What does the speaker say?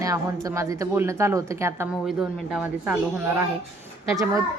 आहोंचं माझं इथं बोलणं चालू होतं की आता मूवी 2 मिनिटामध्ये चालू होणार आहे, त्याच्यामुळे.